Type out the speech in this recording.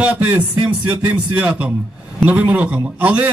З цим святим святом, Новим роком. Але